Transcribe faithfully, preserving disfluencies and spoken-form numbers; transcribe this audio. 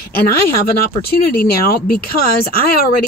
And I have an opportunity now because I already